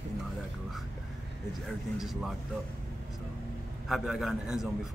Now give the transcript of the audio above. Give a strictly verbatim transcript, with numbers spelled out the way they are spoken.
You know how that goes. It, everything just locked up. So happy I got in the end zone before.